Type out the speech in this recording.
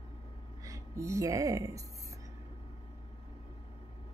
Yes.